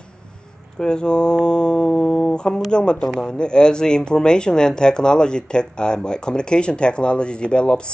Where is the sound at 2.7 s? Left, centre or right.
Centre.